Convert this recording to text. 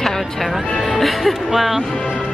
Terra. Wow.